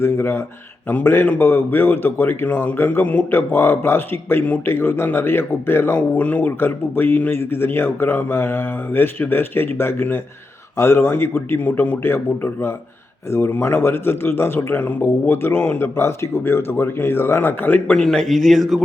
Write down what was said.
இதுங்கிறா. நம்மளே நம்ம உபயோகத்தை குறைக்கணும். அங்கங்கே மூட்டை பிளாஸ்டிக் பை மூட்டைகள் தான் நிறைய குப்பையெல்லாம் ஒவ்வொன்றும் ஒரு கருப்பு பைன்னு இதுக்கு தனியாக விற்கிறான், வேஸ்டேஜ் பேக்குன்னு அதில் வாங்கி கொட்டி மூட்டை மூட்டையாக போட்டுடுறா. அது ஒரு மன வருத்தத்தில் தான் சொல்கிறேன். நம்ம ஒவ்வொருத்தரும் இந்த பிளாஸ்டிக் உபயோகத்தை குறைக்கணும். இதெல்லாம் நான் கலெக்ட் பண்ணினேன். இது எதுக்கு?